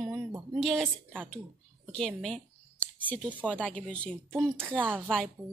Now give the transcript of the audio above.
Moun, bon, m gen resèt la tou, ok, men si toutfwa ou ta gen bezwen pou m travay pou.